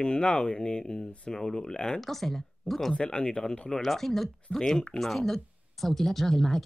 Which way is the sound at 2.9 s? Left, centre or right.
Left.